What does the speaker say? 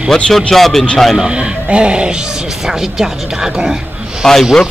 What's your job in China? Je suis le serviteur du dragon. I work.